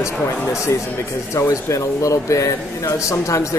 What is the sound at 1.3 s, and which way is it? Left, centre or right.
Speech, left.